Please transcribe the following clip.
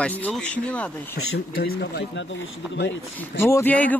Лучше не надо еще. Почему? Рисковать, надо лучше договориться. Ну вот я и говорю.